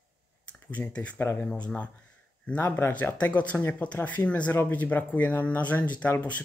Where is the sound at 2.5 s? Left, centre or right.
Left.